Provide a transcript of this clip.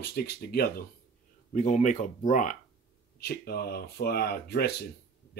Sticks together. We're gonna make a broth for our dressing.